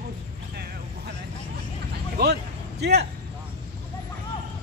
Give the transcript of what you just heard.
Gôn, chia.